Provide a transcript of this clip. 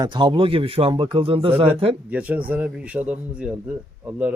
Tablo gibi şu an bakıldığında zaten. Geçen sene bir iş adamımız geldi. Allah